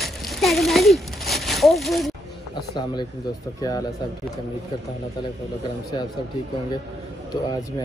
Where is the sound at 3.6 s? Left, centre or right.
Centre.